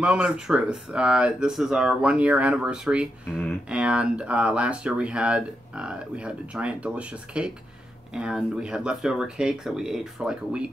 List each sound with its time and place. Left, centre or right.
0.0 s speech: centre